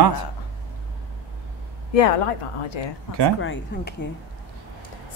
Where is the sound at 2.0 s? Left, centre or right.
Left.